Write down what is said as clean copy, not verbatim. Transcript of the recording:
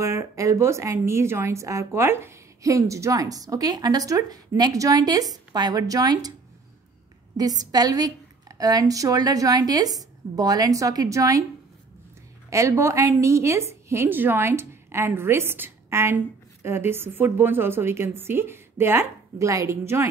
Elbows and knee joints are called hinge joints. Okay, understood? Neck joint is pivot joint. This pelvic and shoulder joint is ball and socket joint. Elbow and knee is hinge joint, and wrist and this foot bones also we can see they are gliding joints.